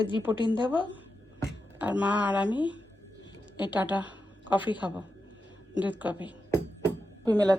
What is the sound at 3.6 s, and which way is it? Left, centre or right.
A woman's voice, centre.